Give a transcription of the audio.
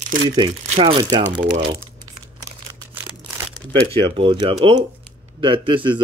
What do you think? Comment down below. I bet you a blowjob. Oh, that this is